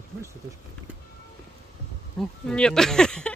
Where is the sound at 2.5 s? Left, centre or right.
Centre.